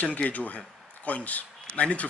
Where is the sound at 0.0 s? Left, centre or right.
Left.